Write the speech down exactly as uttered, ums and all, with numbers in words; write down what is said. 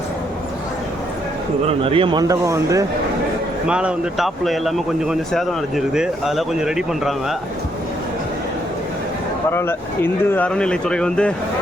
அப்புறம் நிறைய மண்டபம் வந்து மேலே வந்து டாப்பில் எல்லாமே கொஞ்சம் கொஞ்சம் சேதம் அடைஞ்சிருக்குது. அதெல்லாம் கொஞ்சம் ரெடி பண்ணுறாங்க. பரவாயில்ல, இந்து அறநிலைத்துறை வந்து.